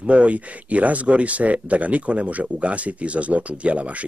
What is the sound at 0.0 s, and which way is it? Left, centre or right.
Speech, right.